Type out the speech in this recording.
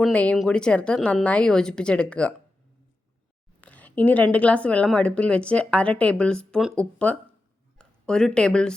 നെയ്യും കൂടി ചേർത്ത് നന്നായി യോജിപ്പിച്ചെടുക്കുക. ഇനി 2 ഗ്ലാസ് വെള്ളം അടുപ്പിൽ വെച്ച് അര ടേബിൾ സ്പൂൺ ഉപ്പ്, 1 ടേബിൾ